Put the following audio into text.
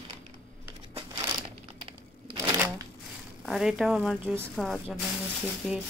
আর এটাও আমার জুস খাওয়ার জন্য নিচ্ছি, বিট।